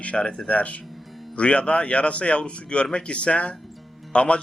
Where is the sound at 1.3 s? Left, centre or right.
Left.